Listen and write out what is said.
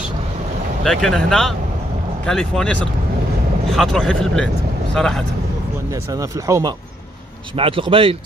لكن هنا كاليفورنيا حاط روحي في البلاد صراحة. شوفوا الناس، أنا في الحومه جماعة القبايل.